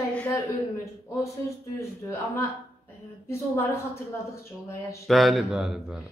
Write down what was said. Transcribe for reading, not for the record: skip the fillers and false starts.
Şəhidlər ölmür. O söz düzdür, amma biz onları xatırladıqca onlar yaşayır. Bəli, bəli, bəli.